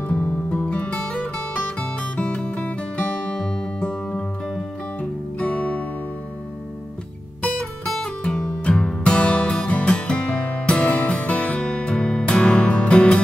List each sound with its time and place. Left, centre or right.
0.1 s music: left
7.4 s music: left